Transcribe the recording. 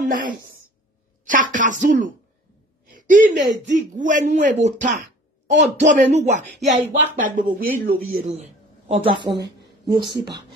Nice. Chaka Zulu. Imẹ diguẹ nuẹn vbe ota. Ọdọ mwẹ ne uwa, ya i wa kpaegbe vbe owiẹ, I lovbiẹ nuẹn. Ọdafẹn mwẹ, ne Osiba.